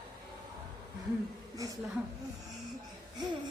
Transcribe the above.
दिसला.